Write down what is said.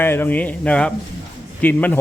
ตรงนี้นะครับ กลิ่นมัน